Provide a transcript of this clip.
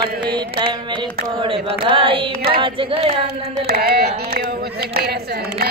मट्टी तै मेरी कोढ़ भगाई, बाज गया नंद लाला। दियो उस कृष्ण।